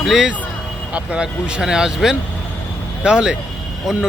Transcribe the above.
Please আপনারা গুলশানে আসবেন, তাহলে অন্য।